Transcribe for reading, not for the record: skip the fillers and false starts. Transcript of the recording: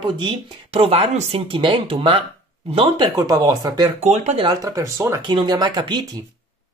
Di provare un sentimento, ma non per colpa vostra, per colpa dell'altra persona che non vi ha mai capiti.